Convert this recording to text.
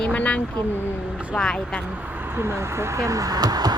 นี้มานั่งกิน ไวน์กันที่เมืองโคเกมนะคะ